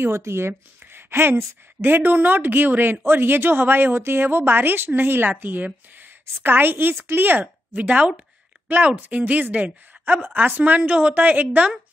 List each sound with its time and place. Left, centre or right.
0.0 s speech: right
9.1 s a woman's voice: right
10.8 s a woman's voice: right